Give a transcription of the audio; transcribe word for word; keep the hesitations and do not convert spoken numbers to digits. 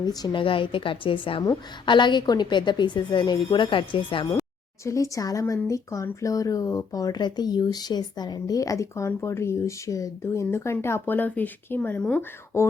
చిన్నగా అయితే కట్ చేసాము. అలాగే కొన్ని పెద్ద పీసెస్ అనేవి కూడా కట్ చేసాము. యాక్చువల్లీ చాలామంది కార్న్ఫ్లోర్ పౌడర్ అయితే యూజ్ చేస్తారండి. అది corn powder use చేయొద్దు, ఎందుకంటే అపోలో ఫిష్కి మనము.